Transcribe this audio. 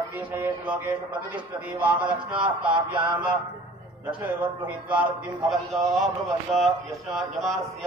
लोकेषु प्रतितिष्ठति वामदक्षिणास्ताभ्यां दशगृहीत्वा वृद्धिं भवन्तो ब्रुवन्तो यमास्य।